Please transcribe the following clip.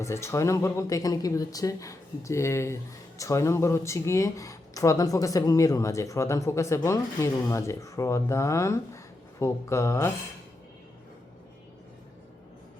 6 নম্বর বলতে এখানে কি বোঝাচ্ছে যে 6 নম্বর হচ্ছে গিয়ে প্রধান ফোকাস এবং মেরুর মাঝে, প্রধান ফোকাস এবং মেরুর মাঝে, প্রধান ফোকাস।